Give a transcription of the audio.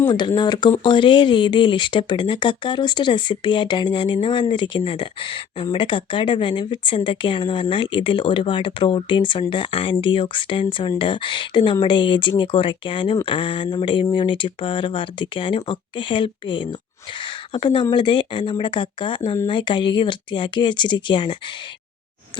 മുതിർന്നവർക്കും ഒരേ രീതിയിൽ ഇഷ്ടപ്പെടുന്ന കക്ക റോസ്റ്റ് റെസിപ്പിയായിട്ടാണ് ഞാൻ ഇന്ന് വന്നിരിക്കുന്നത്. നമ്മുടെ കക്കയുടെ ബെനിഫിറ്റ്സ് എന്തൊക്കെയാണെന്ന് പറഞ്ഞാൽ ഇതിൽ ഒരുപാട് പ്രോട്ടീൻസ് ഉണ്ട്, ആൻറ്റി ഓക്സിഡൻസ് ഉണ്ട്. ഇത് നമ്മുടെ ഏജിങ് കുറയ്ക്കാനും നമ്മുടെ ഇമ്മ്യൂണിറ്റി പവർ വർദ്ധിക്കാനും ഒക്കെ ഹെൽപ്പ് ചെയ്യുന്നു. അപ്പോൾ നമ്മളിത് നമ്മുടെ കക്ക നന്നായി കഴുകി വൃത്തിയാക്കി വെച്ചിരിക്കുകയാണ്.